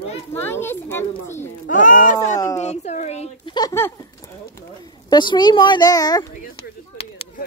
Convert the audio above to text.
Mine is empty. Oh, sa Ate Bing, sorry. There's three more there.